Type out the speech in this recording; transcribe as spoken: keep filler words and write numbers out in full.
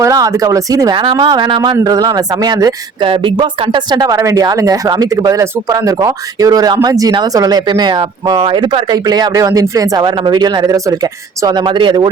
போதெல்லாம் அதுக்கு அவ்வளவு சீனு வேணாமா வேணாமான்றதெல்லாம் அந்த செம்மையா இருந்து பிக் பாஸ் கண்டஸ்டண்டா வர வேண்டிய ஆளுங்க அமித்துக்கு பதிலா சூப்பரா இருந்திருக்கும். இவர் ஒரு அம்மாஜி, நான் தான் சொல்லல, எப்பயுமே அஹ், எடுப்பார் கைப்பிள்ளையே அப்படியே வந்து இன்ஃபுளுன்ஸ் ஆவார். நம்ம வீடியோல நிறைய தடவை சொல்லியிருக்கேன். ஸோ அந்த மாதிரி அது.